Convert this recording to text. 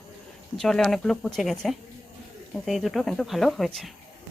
জলে অনেকগুলো পচে গেছে, কিন্তু এই দুটো কিন্তু ভালো হয়েছে।